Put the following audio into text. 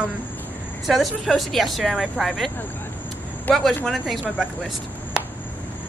So this was posted yesterday on my private. Oh God. What was one of the things on my bucket list?